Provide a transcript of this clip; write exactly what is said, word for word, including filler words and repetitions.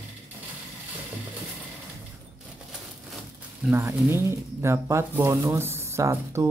Nah, ini dapat bonus satu.